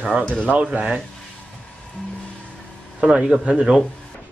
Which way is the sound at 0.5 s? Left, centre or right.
Right.